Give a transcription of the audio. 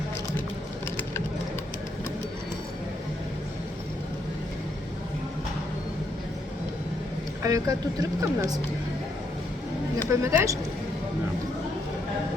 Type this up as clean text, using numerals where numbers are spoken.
А яка тут рибка в нас? Не пам'ятаєш? Не.